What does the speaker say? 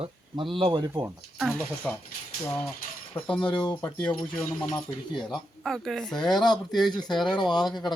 നല്ല വലിപ്പമുണ്ട്, നല്ല സെറ്റാണ്. പെട്ടെന്നൊരു പട്ടിയോ പൂച്ചയോ ഒന്നും വന്നാൽ പിടിക്കുകയില്ല. സേറ പ്രത്യേകിച്ച് സേറയുടെ വാതൊക്കെ.